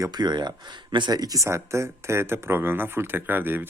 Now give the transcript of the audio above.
Yapıyor ya. Mesela 2 saatte TYT probleminden full tekrar diye bir